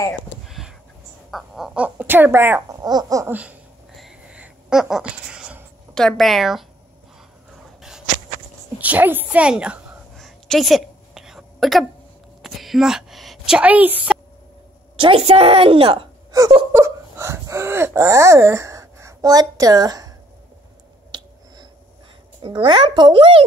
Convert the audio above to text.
Teddy bear. Teddy bear. Jason! Jason! Wake up! Jason! Jason! What the? Grandpa, what are you